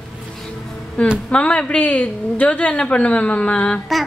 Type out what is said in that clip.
மாமா எப்படி ஜோஜோ என்ன பண்ணுவேன் மாமா?